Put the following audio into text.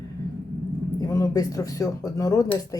І воно швидко все однородне стає.